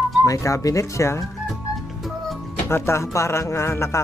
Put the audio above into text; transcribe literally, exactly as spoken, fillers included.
May cabinet siya. At uh, parang uh, naka